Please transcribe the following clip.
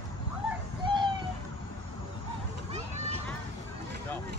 No.